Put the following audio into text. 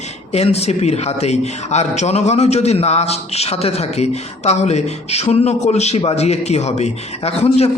এনসিপির হাতেই। আর জনগণও যদি না সাথে থাকে, তাহলে শূন্য কলসি বাজিয়ে কি হবে? এখন যে